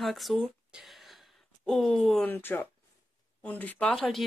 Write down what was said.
Tag so. Und ja. Und ich bade halt jeden